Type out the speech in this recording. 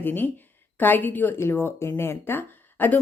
ಇದ್ದೀನಿ, ಕಾಯ್ದಿದೆಯೋ ಇಲ್ವೋ ಎಣ್ಣೆ ಅಂತ. ಅದು.